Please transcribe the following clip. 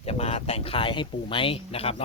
จะมาแต่งคายให้ปู่ไหมนะครับ